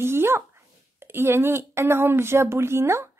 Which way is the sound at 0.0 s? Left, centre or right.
Right.